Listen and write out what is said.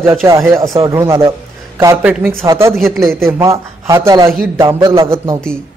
दर्जाचे आहे असं आढळून आलं. कार्पेट मिक्स हातात घेतले तेव्हा हातालाही डांबर लागत नव्हती.